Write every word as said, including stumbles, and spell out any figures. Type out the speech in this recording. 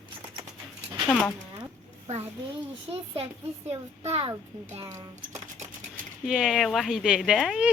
Tamam. Vahide yeşil sürpriz yumurta aldım ben. Ye Vahide de.